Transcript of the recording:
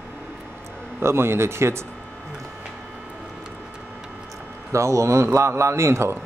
二模眼的贴纸，然后我们拉另一头。